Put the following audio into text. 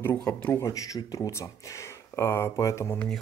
Друг об друга чуть-чуть трутся. Поэтому на них.